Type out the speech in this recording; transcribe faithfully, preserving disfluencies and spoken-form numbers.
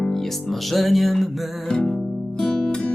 Jest marzeniem mym.